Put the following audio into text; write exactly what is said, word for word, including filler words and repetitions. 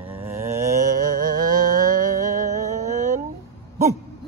And boom!